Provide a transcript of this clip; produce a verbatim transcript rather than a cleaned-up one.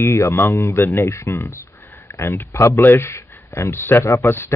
Among the nations, and publish and set up a